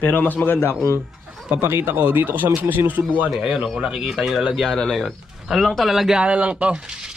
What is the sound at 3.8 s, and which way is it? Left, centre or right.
Speech, centre.